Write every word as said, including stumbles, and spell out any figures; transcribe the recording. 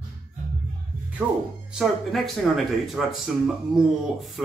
Cool. So the next thing I'm gonna do to add some more